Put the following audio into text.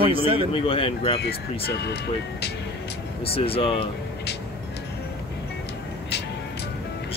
Let me go ahead and grab this preset real quick. This is.